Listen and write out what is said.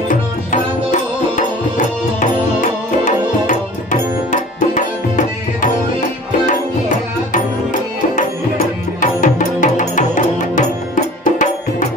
সাধন। বিনা দিলে।